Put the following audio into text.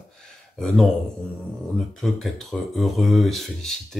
Non, on ne peut qu'être heureux et se féliciter.